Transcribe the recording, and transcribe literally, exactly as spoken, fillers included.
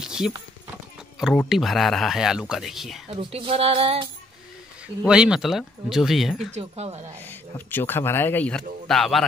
ये रोटी भरा रहा है आलू का, देखिए रोटी भरा रहा है, वही मतलब जो भी है, चोखा भरा रहा है। अब चोखा भराएगा, इधर तावा।